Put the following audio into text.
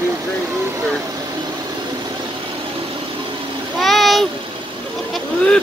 Hey.